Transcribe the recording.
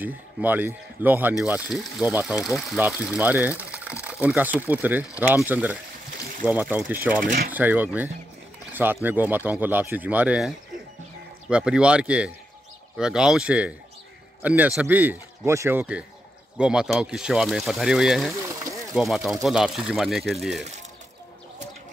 माली लोहा निवासी गौ माताओं को लापसी जिमा रहे हैं। उनका सुपुत्र रामचंद्र गौ माताओं की सेवा में सहयोग में साथ में गौ माताओं को लापसी जिमा रहे हैं। वह परिवार के, वह गांव से अन्य सभी गौ सेवक गौ माताओं की सेवा में पधारे हुए हैं गौ माताओं को लापसी जिमाने के लिए।